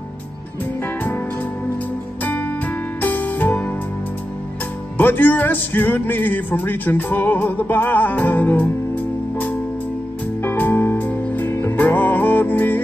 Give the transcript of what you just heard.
But you rescued me from reaching for the bottle and brought me.